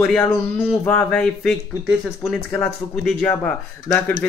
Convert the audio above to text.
Tutorialul nu va avea efect, puteți să spuneți că l-ați făcut degeaba. Dacă îl